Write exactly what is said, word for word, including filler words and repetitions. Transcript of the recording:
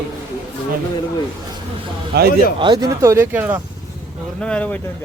ആ ഇത് ആ ഇതിന്റെ തൊലിയൊക്കെയാണടാ. നൂറിന് മേലെ പോയിട്ടില്ല.